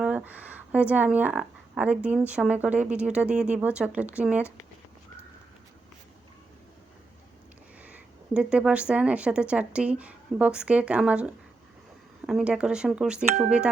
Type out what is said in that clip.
হয়ে যায়। আমি আরেক দিন সময় করে ভিডিওটা দিয়ে দিব চকলেট ক্রিমের। দেখতে পারছেন একসাথে 4টি বক্স কেক আমি ডেকোরেশন করছি খুবই।